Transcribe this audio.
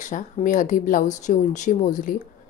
मी आधी ब्लाऊजची उंची मोजली.